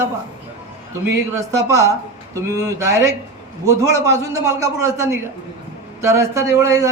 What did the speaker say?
पहा, तुम्ही एक रस्ता पहा, तुम्ही डायरेक्ट बोधवडपासून तर मलकापूर रस्ता निघा, त्या रस्त्यात एवढं हे झालं.